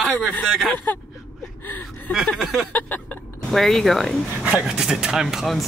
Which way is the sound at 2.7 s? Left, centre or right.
Left.